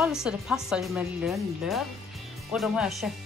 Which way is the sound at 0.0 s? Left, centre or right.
Centre.